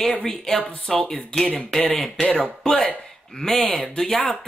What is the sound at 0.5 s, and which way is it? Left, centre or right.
Speech, left.